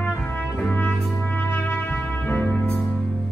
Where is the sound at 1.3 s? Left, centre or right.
Left.